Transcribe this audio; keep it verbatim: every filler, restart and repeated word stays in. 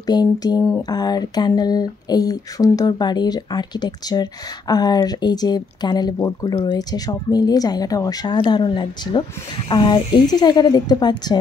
Painting আর ক্যানেল, এই সুন্দর বাড়ির আর্কিটেকচার আর এই যে ক্যানেল বোর্ডগুলো রয়েছে, সব মিলিয়ে জায়গাটা অসাধারণ লাগছিল। আর এই যে জায়গাটা দেখতে পাচ্ছেন।